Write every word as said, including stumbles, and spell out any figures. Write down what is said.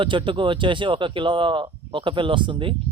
చెట్టుకు వచ్చేసి ఒక కిలో ఒక పిల్ల వస్తుంది.